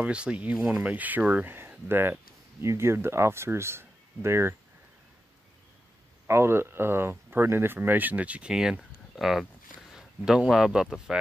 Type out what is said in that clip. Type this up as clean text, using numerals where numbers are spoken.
Obviously, you want to make sure that you give the officers there all the pertinent information that you can. Don't lie about the facts.